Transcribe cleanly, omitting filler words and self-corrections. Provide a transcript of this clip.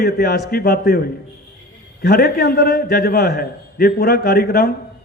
इतिहास की बातें हुई। हर एक के अंदर जज्बा है। ये पूरा कार्यक्रम।